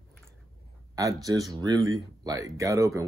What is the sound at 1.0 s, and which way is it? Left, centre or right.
Speech, centre.